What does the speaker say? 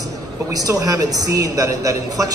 But we still haven't seen that inflection.